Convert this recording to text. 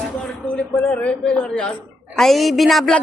Tulip pala rin, pero yan. Ay, binablog.